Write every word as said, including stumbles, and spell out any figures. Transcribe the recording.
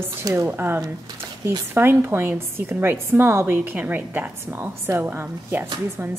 To um, these fine points, you can write small, but you can't write that small. So um, yes, these ones.